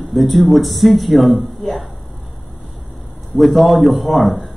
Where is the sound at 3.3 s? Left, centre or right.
Centre.